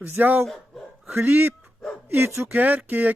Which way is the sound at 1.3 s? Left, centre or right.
Right.